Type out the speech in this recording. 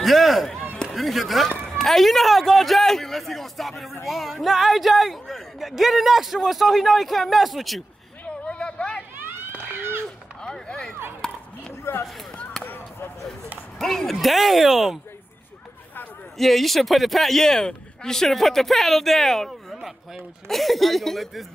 Yeah. You didn't get that. Hey, you know how it go, Jay. I mean, unless he gonna stop it and rewind. Now, hey, Jay, get an extra one so he know he can't mess with you. You gonna run that back? All right, hey. You asked for it. Damn. Yeah, you should put the paddle. Yeah, you should have put the paddle down. I'm not playing with you. Now you gonna let this.